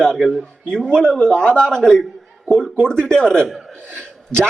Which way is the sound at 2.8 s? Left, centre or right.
Centre.